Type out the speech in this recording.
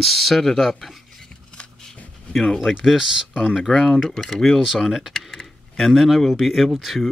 Set it up, you know, like this on the ground with the wheels on it, and then I will be able to